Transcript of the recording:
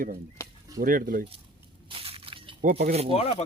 ஒரே இடத்துல வை. போ, பக்கத்தில் போ.